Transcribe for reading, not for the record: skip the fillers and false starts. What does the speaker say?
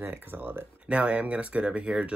it because I love it. Now I am gonna scoot over here.